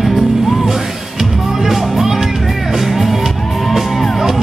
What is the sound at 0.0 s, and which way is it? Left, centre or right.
Music, centre.